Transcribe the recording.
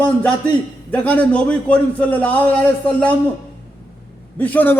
জাতি, যেখানে নবী করিম সাল্লাল্লাহু আলাইহি সাল্লাম বিশ্বনবী।